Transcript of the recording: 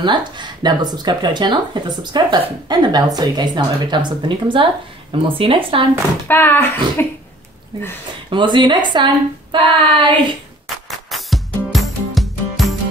That, double subscribe to our channel, hit the subscribe button and the bell so you guys know every time something new comes out. And we'll see you next time. Bye. And we'll see you next time. Bye.